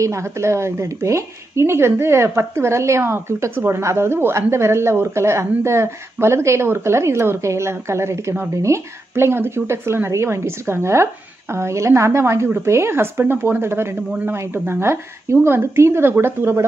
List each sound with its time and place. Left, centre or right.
0.0 s speech: right